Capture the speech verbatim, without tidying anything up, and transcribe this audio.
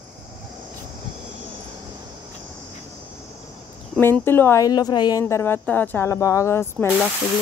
మెంతులు ఆయిల్లో ఫ్రై అయిన తర్వాత చాలా బాగా స్మెల్ వస్తుంది.